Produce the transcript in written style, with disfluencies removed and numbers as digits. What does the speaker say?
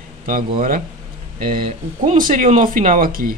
Então agora, como seria o nó final aqui?